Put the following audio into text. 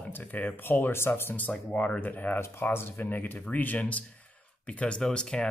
Okay, a polar substance like water that has positive and negative regions, because those can